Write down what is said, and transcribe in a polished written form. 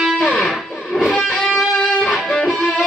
(no speech)